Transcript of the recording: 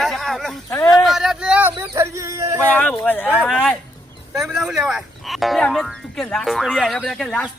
મારે એટલે અમે ઠરી ગઈએ. ઓય આ ઓય આય. તમે બધા શું લેવાય? અરે અમે તું કે લાશ પડી આયા, બધા કે લાશ.